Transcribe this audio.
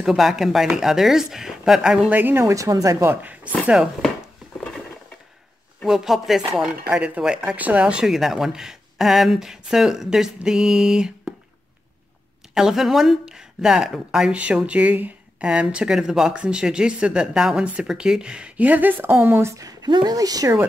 Go back and buy the others, but I will let you know which ones I bought. So we'll pop this one out of the way. Actually, I'll show you that one. So there's the elephant one that I showed you, took out of the box and showed you, so that one's super cute. You have this almost, I'm not really sure what